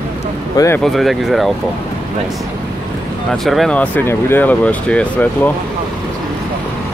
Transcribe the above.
Poďme pozrieť, ak vyzerá okolo dnes. Na červeno asi nebude, lebo ešte je svetlo.